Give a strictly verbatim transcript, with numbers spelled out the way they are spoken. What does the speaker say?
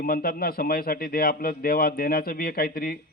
म्हणतात ना, समाजासाठी दे आपलं देवा देण्याचं बी काहीतरी.